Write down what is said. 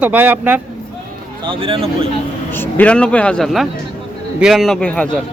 তো ভাই আপনার? 92। 92,000 না? 92,000।